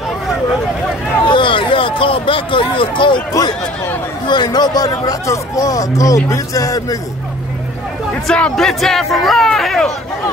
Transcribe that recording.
Yeah, call back up. You a cold quick. You ain't nobody without your squad. Cold bitch ass nigga. Get your bitch ass from around here.